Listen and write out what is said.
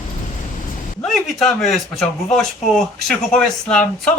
No i witamy z pociągu WOŚP-u. Krzychu, powiedz nam, co